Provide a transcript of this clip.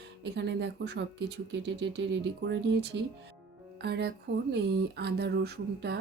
এখানে দেখো সব কিছু কেটে টেটে রেডি করে নিয়েছি। আর এখন এই আদা রসুনটা